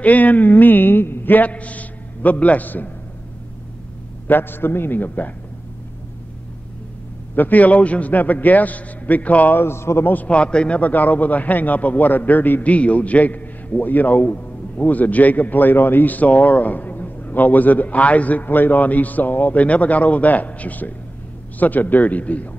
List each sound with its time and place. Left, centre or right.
0.0 s a man's voice: left
4.3 s a man's voice: left
7.3 s a man's voice: left
9.6 s a man's voice: left
10.2 s speech: left
10.8 s a man's voice: left
12.7 s a man's voice: left